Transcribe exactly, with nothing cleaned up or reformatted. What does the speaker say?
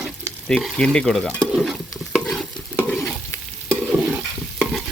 കിണ്ടി കൊടുക്കാം.